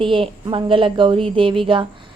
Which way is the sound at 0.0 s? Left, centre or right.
Right.